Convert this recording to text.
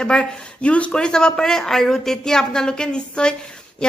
এবাৰ ইউজ কৰি চাব পাৰে আৰু তেতিয়া আপোনালোকে নিশ্চয়।